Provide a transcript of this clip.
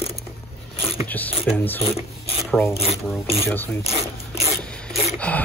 It just spins, so it probably broke, I'm guessing.